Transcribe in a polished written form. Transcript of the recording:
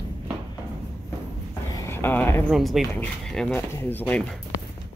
Everyone's leaving, and that is lame.